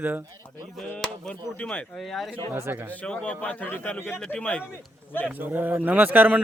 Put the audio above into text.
आता इथं भरपूर टीम आहेत. असं का? शेवगाव, पाथर्डी तालुक्यातल्या टीम आहेत. बरं, नमस्कार मंडळी.